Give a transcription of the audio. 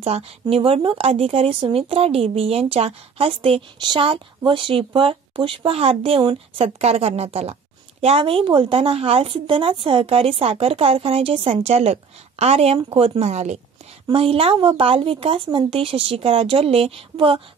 निवडणूक अधिकारी सुमित्रा डीबी यांच्या हस्ते शाल व श्रीफळ पुष्पहार देऊन सत्कार करण्यात आला. यावेळी बोलताना हालसिद्धनाथ सहकारी साखर कारखान्याचे संचालक RM Khot म्हणाले, महिला व बालविकास मंत्री शशिकला जोल्ले व